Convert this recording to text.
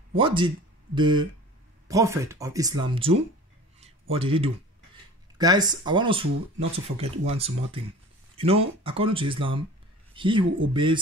What did the Prophet of Islam do? What did he do? Guys, I want us to not to forget one small thing. You know, according to Islam, he who obeys